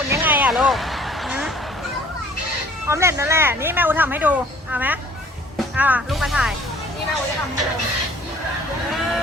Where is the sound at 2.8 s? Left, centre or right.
Centre.